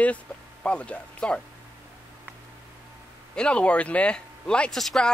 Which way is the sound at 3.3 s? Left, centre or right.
Centre.